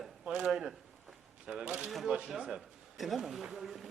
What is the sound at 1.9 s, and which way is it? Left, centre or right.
Speech, centre.